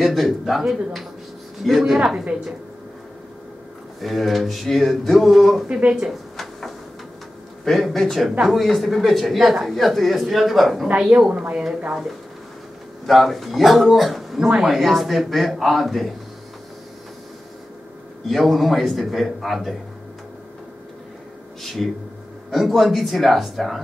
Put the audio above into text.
E D, da? E D, domnul profesor. E D. Era pe BC. Și D-ul pe BC. Pe BC. Da. D-ul este pe BC. Da, iată, este adevărat, nu? Dar eu nu mai e pe AD. Dar eu nu mai este pe AD. Eu nu mai este pe AD. Și în condițiile astea,